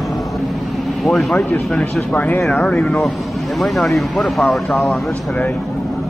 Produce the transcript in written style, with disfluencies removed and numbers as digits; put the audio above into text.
Boys might just finish this by hand. I don't even know if they might not even put a power trowel on this today.